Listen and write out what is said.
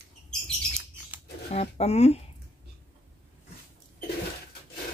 Apem.